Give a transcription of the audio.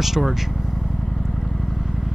Storage.